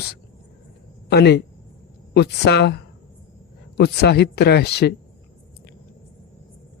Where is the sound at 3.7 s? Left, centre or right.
Left.